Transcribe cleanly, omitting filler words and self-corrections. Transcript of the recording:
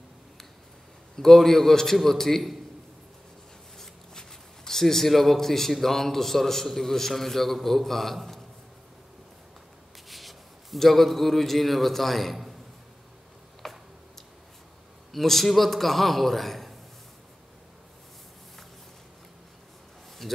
Gauriya Goshtipati Sri Srila Bhakti Siddhanta Saraswati Goswami Thakur Prabhupada Jagat Guru ji ने बताए, मुसीबत कहाँ हो रहा है।